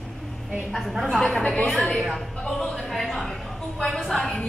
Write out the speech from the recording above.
အေးအဲ့ဒါနောက်တစ်ခါအကုန်လုံးဆိုရ အကုန်လုံးတစ်ခါမှပဲနော်။ကိုပွဲမစခင်။